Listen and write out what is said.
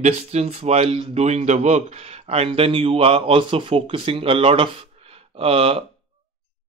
distance while doing the work, and then you are also focusing a lot of